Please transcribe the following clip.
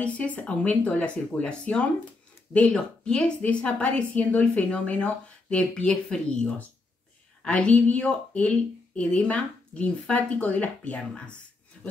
Varices, aumento de la circulación de los pies, desapareciendo el fenómeno de pies fríos. Alivio el edema linfático de las piernas. O